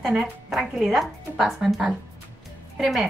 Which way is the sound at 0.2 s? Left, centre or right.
Centre.